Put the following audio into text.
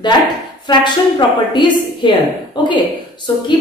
that fraction properties here. Okay, so keep